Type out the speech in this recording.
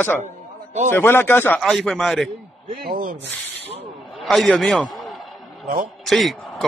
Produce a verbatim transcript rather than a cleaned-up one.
Se fue la casa. Ay, fue madre. Ay, Dios mío. Sí.